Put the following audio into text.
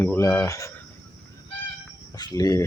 গুলা আসলে।